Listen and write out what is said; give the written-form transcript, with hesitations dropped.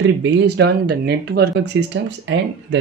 Based on the network systems and the